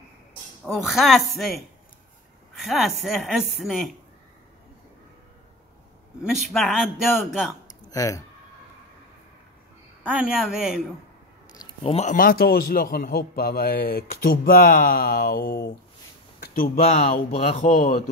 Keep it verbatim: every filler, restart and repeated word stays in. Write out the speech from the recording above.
وخاسة خاسة حسني مش بعد دوقة. إيه. أنا بيلو. وما توز لوخن حبة كتوبة و كتوبة وبراخوت.